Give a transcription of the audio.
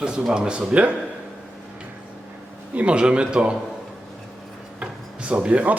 Przesuwamy sobie i możemy to sobie.